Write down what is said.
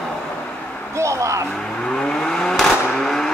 Голов!